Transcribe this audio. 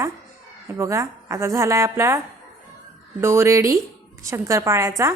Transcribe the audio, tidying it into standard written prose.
हे बघा, आता झाला आहे आपला डो रेडी शंकरपाळ्याचा.